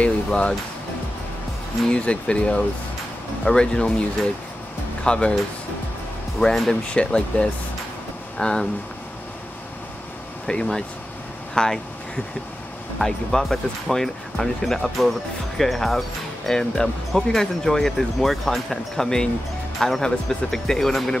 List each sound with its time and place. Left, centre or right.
0.0 s music: left
1.9 s speech: left
6.4 s speech: centre
6.9 s speech: left
10.4 s speech: centre
13.0 s speech: centre